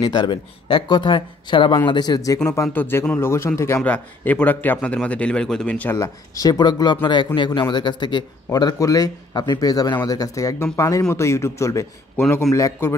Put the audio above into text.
নিতে পারবেন। এক কথায় সারা বাংলাদেশের যে কোনো প্রান্ত, যে কোনো লোকেশন থেকে আমরা এই প্রোডাক্টটি আপনাদের মাঝে ডেলিভারি করে দেবো ইনশাল্লাহ। সেই প্রোডাক্টগুলো আপনারা এখনই এখনই আমাদের কাছ থেকে অর্ডার করলেই আপনি পেয়ে যাবেন আমাদের কাছ থেকে। একদম পানির মতো ইউটিউব চলবে, কোনো রকম ল্যাগ করবে।